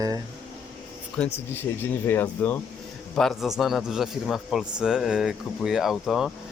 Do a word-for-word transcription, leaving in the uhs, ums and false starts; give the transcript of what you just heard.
W końcu dzisiaj dzień wyjazdu. Bardzo znana, duża firma w Polsce e, kupuje auto.